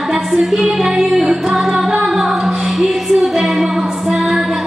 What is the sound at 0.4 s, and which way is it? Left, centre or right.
Music, centre.